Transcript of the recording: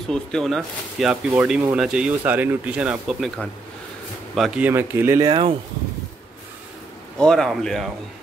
सोचते हो ना कि आपकी बॉडी में होना चाहिए, वो सारे न्यूट्रिशन आपको अपने खाने। बाकी ये मैं केले ले आया हूँ और आम ले आया हूँ।